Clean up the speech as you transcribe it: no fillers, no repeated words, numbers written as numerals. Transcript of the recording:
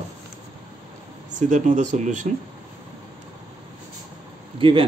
See that now the solution given.